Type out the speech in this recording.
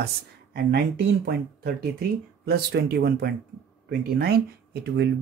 And 19.33 plus 21.29, it will